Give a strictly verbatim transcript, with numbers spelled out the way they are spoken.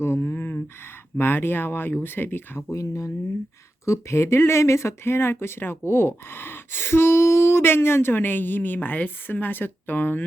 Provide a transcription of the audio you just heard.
마리아와 요셉이 가고 있는 그 베들레헴에서 태어날 것이라고 수백 년 전에 이미 말씀하셨던.